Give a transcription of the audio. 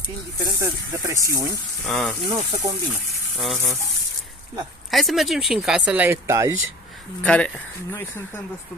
Fiind diferente de presiuni, nu se combină. Da. Hai să mergem și în casă, la etaj. Care... Noi suntem destul.